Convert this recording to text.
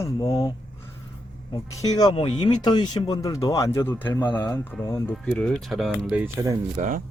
뭐 키가 뭐 2m이신 분들도 앉아도 될 만한 그런 높이를 자랑하는 레이 차량입니다.